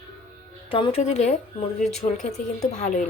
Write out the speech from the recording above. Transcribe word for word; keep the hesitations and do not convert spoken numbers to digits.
Tomato দিলে মুরগির ঝোল খেতে কিন্তু ভালোই।